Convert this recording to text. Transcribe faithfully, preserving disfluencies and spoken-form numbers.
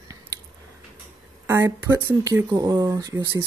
I put some cuticle oil, you'll see.